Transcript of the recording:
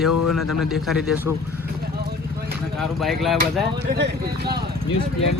દેવું અને તમને દેખાડી દેશું. તારું બાઈક લાવે બધા ન્યૂ.